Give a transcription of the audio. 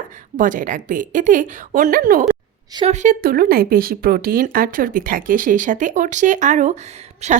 বজায় রাখবে। এতে অন্যান্য শস্যের তুলনায় বেশি প্রোটিন আর চর্বি থাকে, সেই সাথে ওটসে আরও।